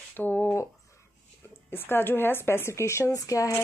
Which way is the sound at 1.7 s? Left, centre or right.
Left.